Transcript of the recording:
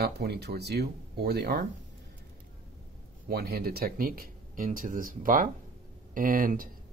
Not pointing towards you or the arm. One-handed technique into this vial and